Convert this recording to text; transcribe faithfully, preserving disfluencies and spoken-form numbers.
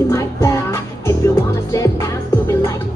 My style. If you wanna sit down, to be like.